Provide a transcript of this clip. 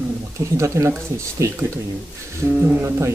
分け隔てなく接していくというような態